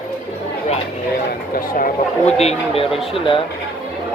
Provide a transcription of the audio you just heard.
Ayan, cassava pudding, meron sila.